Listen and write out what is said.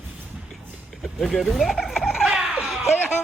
တကယ်တူလား။